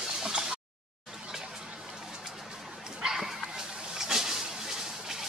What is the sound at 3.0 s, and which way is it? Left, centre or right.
Dog, centre.